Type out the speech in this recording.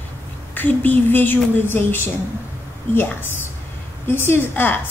Could be visualization. Yes. This is us.